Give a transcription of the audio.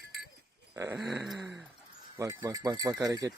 Bak bak bak bak hareket.